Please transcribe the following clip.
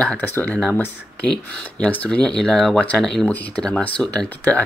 Atas tu adalah nama. Okey. Yang seterusnya ialah wacana ilmu. Okay, kita dah masuk dan kita